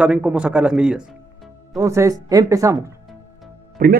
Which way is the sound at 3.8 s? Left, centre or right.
Right.